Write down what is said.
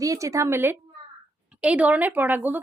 দিয়েছি থাম্বনেলে, এই ধরনের প্রোডাক্টগুলো।